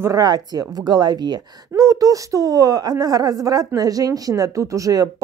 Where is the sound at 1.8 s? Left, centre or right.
Right.